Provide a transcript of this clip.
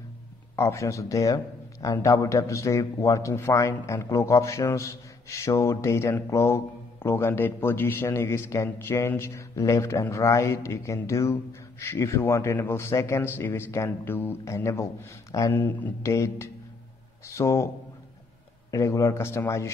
Options are there, and double tap to sleep working fine. And clock options, show date and clock, clock and date position, you guys can change left and right, you can do. If you want to enable seconds, you guys can do enable, and date, so regular customization.